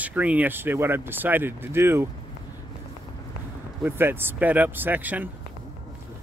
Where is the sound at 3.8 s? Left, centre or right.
Centre.